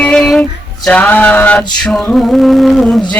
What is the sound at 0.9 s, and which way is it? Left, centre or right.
Mantra, centre.